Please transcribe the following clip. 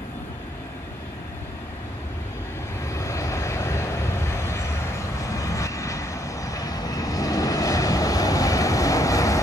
(no speech)